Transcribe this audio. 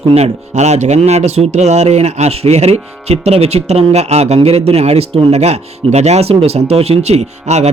అలా జగన్నాట సూత్రధారి అయిన ఆ శ్రీహరి చిత్ర విచిత్రంగా ఆ గంగిరెద్దుని ఆడిస్తూ ఉండగా గజాసురుడు సంతోషించి ఆ